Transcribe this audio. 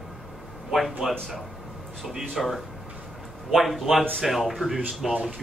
White blood cell. So these are white blood cell produced molecules.